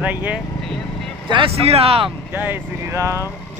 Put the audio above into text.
रही है। जय श्री राम, जय श्री राम।